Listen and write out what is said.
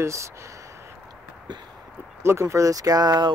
Was looking for this guy.